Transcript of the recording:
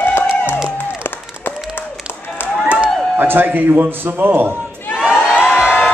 I take it you want some more?